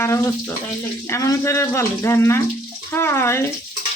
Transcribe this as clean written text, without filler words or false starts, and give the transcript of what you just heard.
12 বছর। এমন করে বলে দেন না হয়।